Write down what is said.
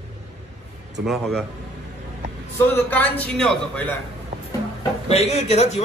怎么了，豪哥？收一个干青料子回来，每个月给他几万。